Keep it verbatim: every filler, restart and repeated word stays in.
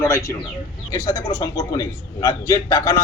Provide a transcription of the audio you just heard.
লড়াই ছিল না, এর সাথে কোনো সম্পর্ক নেই। রাজ্যের টাকা না।